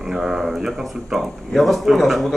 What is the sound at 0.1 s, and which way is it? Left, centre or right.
A man's voice, centre.